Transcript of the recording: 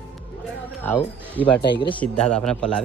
ଆଉ ଇ ବାଟ ହେଇକରି ସିଧା ତାପରେ ପଲାବେ।